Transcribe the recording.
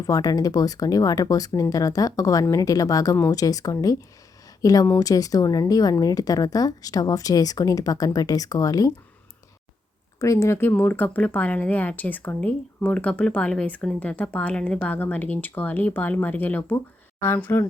Water అనేది పోసుకోండి. Water పోసుకున్న తర్వాత ఒక 1 మినిట్ ఇలా బాగా మూవ్ చేసుకోండి. ఇలా మూవ్ చేస్తూ ఉండండి. 1 మినిట్ తర్వాత స్టవ్ ఆఫ్ చేసుకొని ఇది పక్కన పెట్టేసుకోవాలి. ఇప్పుడు ఇందులోకి 3 కప్పులు పాలు అనేది యాడ్ చేసుకోండి. 3 కప్పులు పాలు వేసుకున్న తర్వాత పాలు అనేది బాగా మరిగించుకోవాలి. ఈ పాలు మరిగేలోపు కార్న్ఫ్లోర్.